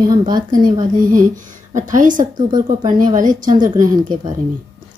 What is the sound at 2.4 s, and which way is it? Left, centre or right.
Speech, centre.